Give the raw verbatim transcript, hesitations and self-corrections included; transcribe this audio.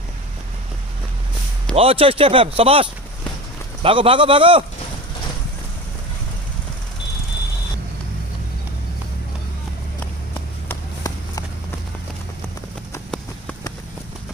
बहुत अच्छा स्टेप है, शाबाश, भागो भागो भागो।